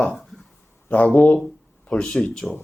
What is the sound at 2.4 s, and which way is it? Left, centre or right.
Speech, centre.